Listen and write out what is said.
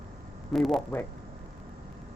ไม่วอกแวก